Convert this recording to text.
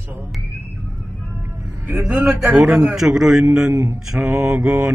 오른쪽으로 있는 저거.